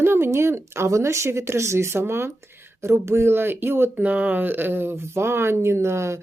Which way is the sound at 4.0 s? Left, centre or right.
Right.